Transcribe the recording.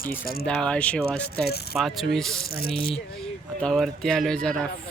की संध्याकाळचे वाजतायत 5:20 आणि आता वरती आलोय जरा.